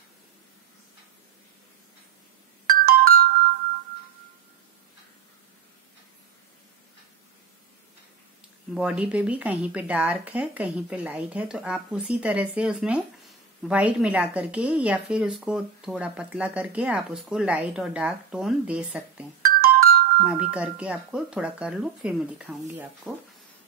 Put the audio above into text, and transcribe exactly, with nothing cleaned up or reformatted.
Body पे भी कहीं पे डार्क है, कहीं पे लाइट है, तो आप उसी तरह से उसमें वाइट मिला करके या फिर उसको थोड़ा पतला करके आप उसको लाइट और डार्क टोन दे सकते हैं। मैं अभी करके आपको थोड़ा कर लूँ, फिर मैं दिखाऊंगी आपको।